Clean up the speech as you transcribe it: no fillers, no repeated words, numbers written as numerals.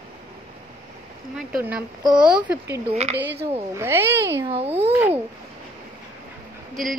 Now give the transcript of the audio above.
हमारे टुनप को 52 डेज हो गए। हाँ, जल्दी।